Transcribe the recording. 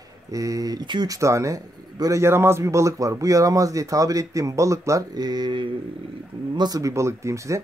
2-3 tane böyle yaramaz bir balık var. Bu yaramaz diye tabir ettiğim balıklar nasıl bir balık diyeyim size.